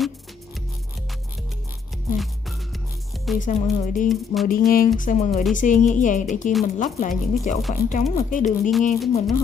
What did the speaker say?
Đi xong mọi người đi ngang, xong mọi người đi xiên như vậy để chi mình lắp lại những cái chỗ khoảng trống mà cái đường đi ngang của mình nó.